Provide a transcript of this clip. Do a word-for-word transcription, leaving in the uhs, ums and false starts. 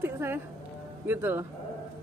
Saya gitu loh.